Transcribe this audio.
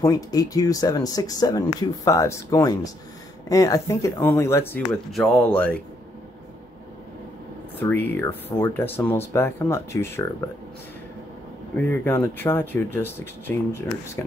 0.8276725 Scoins. And I think it only lets you withdraw like 3 or 4 decimals back. I'm not too sure, but we're gonna try to just exchange. We're just gonna